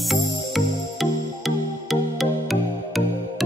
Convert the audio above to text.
(no speech)